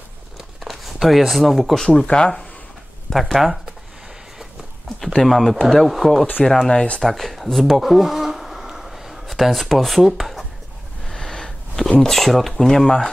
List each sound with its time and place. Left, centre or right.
0.6 s speech: centre
2.0 s speech: left
3.1 s speech: centre
5.0 s speech: centre
7.4 s insect: centre
11.1 s a sound: centre
12.0 s speech: centre